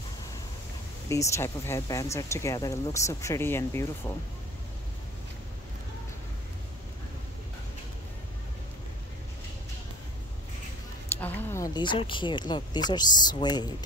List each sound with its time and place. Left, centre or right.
1.0 s speech: centre
11.1 s speech: centre